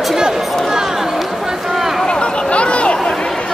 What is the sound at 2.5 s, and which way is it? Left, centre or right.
Chatter, left.